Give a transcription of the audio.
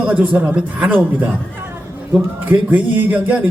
조사를 하면 다 나옵니다. 그럼 괜히 얘기한 게 아니죠.